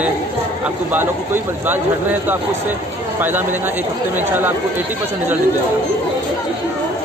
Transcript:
आपको बालों को कोई बाल झड़ रहे हैं तो आपको उससे फ़ायदा मिलेगा। एक हफ्ते में इंशाल्लाह आपको 80% रिजल्ट दिख जाएगा।